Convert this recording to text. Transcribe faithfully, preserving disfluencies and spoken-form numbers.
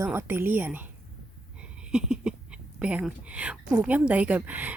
องออสเตรเลียนี่ แปลงปลูกยามใดกับ